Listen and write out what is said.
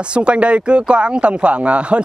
Xung quanh đây cứ quãng tầm khoảng hơn.